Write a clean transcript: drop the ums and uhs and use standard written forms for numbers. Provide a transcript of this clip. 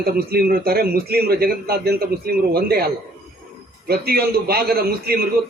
ಮುಸ್ಲಿಮರು ಇರ್ತಾರೆ. ಮುಸ್ಲಿಮರು ಜಗತ್ತಿನಾದ್ಯಂತ ಮುಸ್ಲಿಮರು ಒಂದೇ ಅಲ್ಲ, ಪ್ರತಿಯೊಂದು ಭಾಗದ ಮುಸ್ಲಿಮರಿಗೂ.